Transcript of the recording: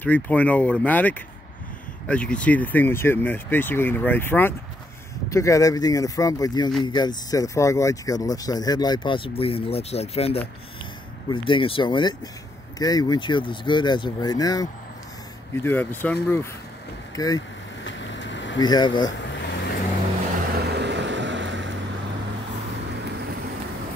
3.0 automatic. As you can see, the thing was hit and miss basically in the right front. Took out everything in the front, but the only thing you got is a set of fog lights. You got a left side headlight possibly and the left side fender with a ding or so in it. Okay, windshield is good as of right now. You do have a sunroof. Okay, we have a